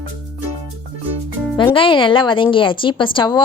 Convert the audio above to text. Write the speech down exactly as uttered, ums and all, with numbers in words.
வெங்காயம் நல்லா வதங்கியாச்சு. இப்போ ஸ்டவ்.